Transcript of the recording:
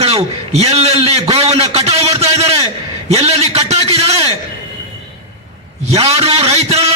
ಎಲ್ಲೆಲ್ಲಿ ಗೋವನ್ನ ಕಟಾವು ಮಾಡ್ತಾ ಇದ್ದಾರೆ, ಎಲ್ಲೆಲ್ಲಿ ಕಟ್ಟಾಕಿದ್ದಾರೆ, ಯಾರು ರೈತರಲ್ಲ.